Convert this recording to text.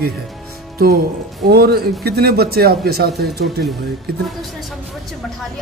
है। तो और कितने बच्चे आपके साथ चोटिल हुए, कितने? तो उसने सब बच्चे बैठा लिए।